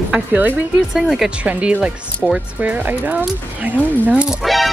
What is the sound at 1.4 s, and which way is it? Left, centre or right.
Speech, centre.